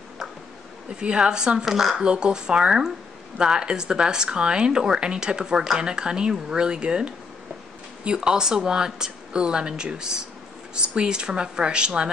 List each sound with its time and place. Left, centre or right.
0.9 s speech: right
2.0 s speech: centre